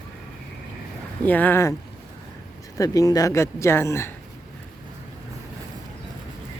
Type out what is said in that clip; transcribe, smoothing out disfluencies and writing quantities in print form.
Yan. Sa tabing dagat dyan.